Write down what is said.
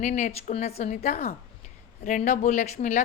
నేర్చుకున్న సునీత రెండో భూలక్ష్మిలా.